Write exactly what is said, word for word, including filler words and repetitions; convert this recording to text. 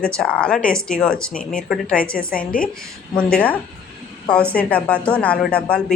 చాలా టేస్టీగా వచ్చినాయి. మీరు కూడా ట్రై చేసేయండి. ముందుగా పావుసేరు డబ్బాతో నాలుగు డబ్బాలు.